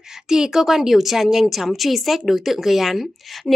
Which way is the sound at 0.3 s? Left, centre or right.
Centre.